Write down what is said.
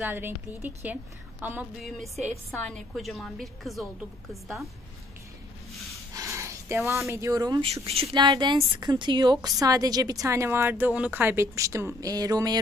Güzel renkliydi ki. Ama büyümesi efsane. Kocaman bir kız oldu bu kız da. Devam ediyorum. Şu küçüklerden sıkıntı yok. Sadece bir tane vardı. Onu kaybetmiştim. Romeo.